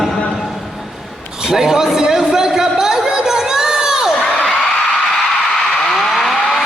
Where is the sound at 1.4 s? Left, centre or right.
Centre.